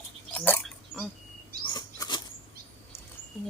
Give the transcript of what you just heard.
นะ